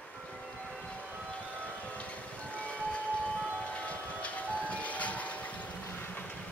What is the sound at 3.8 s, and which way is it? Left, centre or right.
Music, left.